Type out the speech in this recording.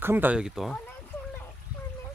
큽니다, 여기 또.